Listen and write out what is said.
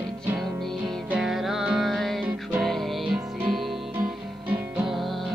They tell me that I'm crazy, but